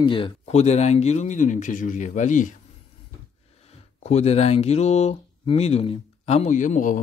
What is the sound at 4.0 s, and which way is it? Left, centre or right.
Speech, left.